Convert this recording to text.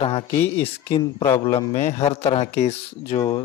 तरह की skin problem में, हर तरह की जो